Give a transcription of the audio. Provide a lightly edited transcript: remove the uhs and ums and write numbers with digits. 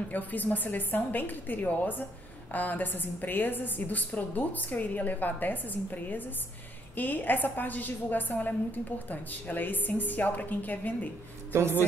Eu fiz uma seleção bem criteriosa dessas empresas e dos produtos que eu iria levar dessas empresas. E essa parte de divulgação ela é muito importante, ela é essencial para quem quer vender. Então